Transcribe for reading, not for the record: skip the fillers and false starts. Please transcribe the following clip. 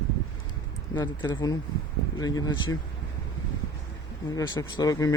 Nerede telefonum? Rengini açayım. Arkadaşlar, kusura bakmayın.